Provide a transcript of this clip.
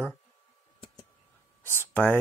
Space.